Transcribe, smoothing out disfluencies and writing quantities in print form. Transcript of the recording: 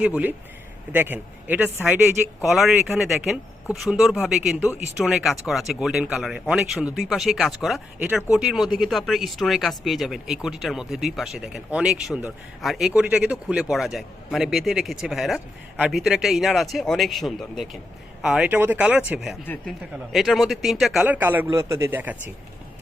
বলি, দেখেন এটা সাইডে এই যে কলারের এখানে দেখেন খুব সুন্দরভাবে কিন্তু স্টোনের কাজ করা আছে গোল্ডেন কালারের, অনেক সুন্দর, দুই পাশেই কাজ করা। এটার কোটির মধ্যে কিন্তু আপনার স্টোনের কাজ পেয়ে যাবেন এই কোটিটার মধ্যে দুই পাশে দেখেন অনেক সুন্দর। আর এই কোটিটা কিন্তু খুলে পরা যায়, মানে বেঁধে রেখেছে ভাইরা। আর ভিতরে একটা ইনার আছে, অনেক সুন্দর দেখেন। আর এটার মধ্যে কালার আছে ভাইয়া? জি, তিনটা কালার। এটার মধ্যে তিনটা কালার, কালারগুলো আপনাদের দেখাচ্ছি।